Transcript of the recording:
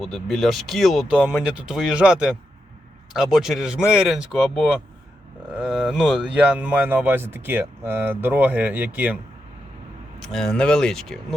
Буде біля шкілу, то мені тут виїжджати або через Жмеринську, або ну, я маю на увазі такі дороги, які невеличкі. Ну,